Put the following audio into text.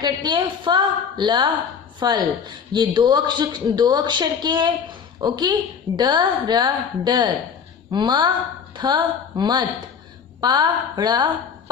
करते हैं। फ ल फल, ये दो अक्षर के हैं। ओके, ड र डर, म थ मत, प ड़।